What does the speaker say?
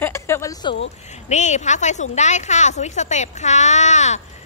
มันสูง นี่พักไฟสูงได้ค่ะ Quick Step ค่ะ